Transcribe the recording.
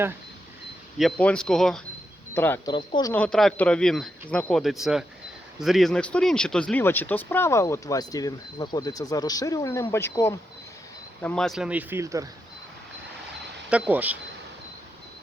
Японського трактора. В кожного трактора він знаходиться з різних сторін, чи то зліва, чи то справа. От в Асті він знаходиться за розширювальним бачком, там масляний фільтр. Також.